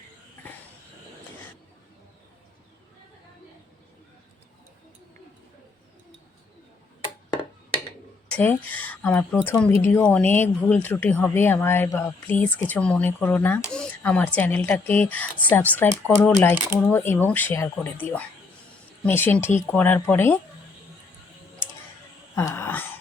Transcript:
আমার প্রথম ভিডিও, অনেক ভুল ত্রুটি হবে আমার, প্লিজ কিছু মনে করো না। আমার চ্যানেলটাকে সাবস্ক্রাইব করো, লাইক করো এবং শেয়ার করে দিও। মেশিন ঠিক করার পরে।